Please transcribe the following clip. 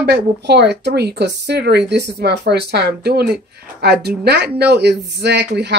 Back with part 3, considering this is my first time doing it. I do not know exactly how.